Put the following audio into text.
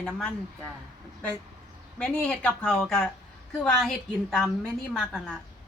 น้ำมัน จ้า ไปแม่นี่เฮ็ดกับข้าวก็คือว่าเฮ็ดกินตามแม่นี่มักนั่นล่ะ